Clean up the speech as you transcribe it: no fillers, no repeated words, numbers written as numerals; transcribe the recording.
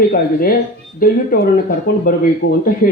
ಬೇಕಾಗಿದೆ, ದಯವಿಟ್ಟು ಅವರನ್ನು ಕರ್ಕೊಂಡು ಬರಬೇಕು ಅಂತ ಹೇಳಿ.